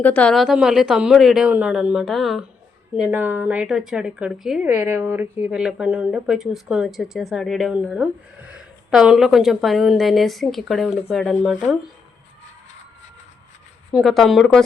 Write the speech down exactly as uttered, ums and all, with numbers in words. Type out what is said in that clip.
ఇంకా తర్వాత మళ్ళీ తమ్ముడు ఈడే ఉన్నాడు అనమాట. నిన్న నైట్ వచ్చాడు ఇక్కడికి, వేరే ఊరికి వెళ్ళే పని ఉండే పోయి చూసుకొని వచ్చి వచ్చేసాడు, ఈడే ఉన్నాడు. టౌన్లో కొంచెం పని ఉంది అనేసి ఇంక ఇక్కడే ఉండిపోయాడు అనమాట. ఇంకా తమ్ముడు కోసం.